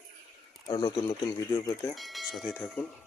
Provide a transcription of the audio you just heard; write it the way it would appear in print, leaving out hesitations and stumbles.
আর নতুন নতুন ভিডিও পেতে সাথেই থাকুন।